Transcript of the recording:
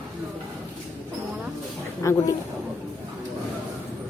ആൺകുട്ടി.